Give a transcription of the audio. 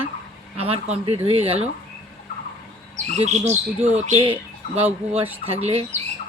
আমার কমপ্লিট হয়ে গেল। যে কোনো পুজোতে বা উপবাস থাকলে।